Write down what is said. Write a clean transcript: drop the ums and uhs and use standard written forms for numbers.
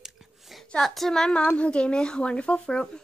Shout out to my mom who gave me a wonderful fruit.